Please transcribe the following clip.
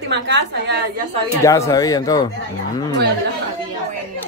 Última casa, ya sabían. Ya sabían todo.